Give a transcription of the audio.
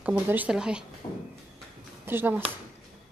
Că murdărește la hai. Treci la masă.